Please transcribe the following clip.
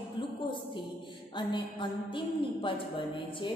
ગ્લુકોઝથી અને અંતિમ નિપજ બને છે.